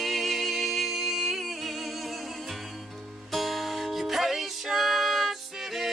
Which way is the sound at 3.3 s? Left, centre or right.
Centre.